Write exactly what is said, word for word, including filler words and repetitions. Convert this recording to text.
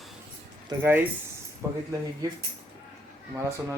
तर गाईस, बघितलं हे गिफ्ट मला सोनाली.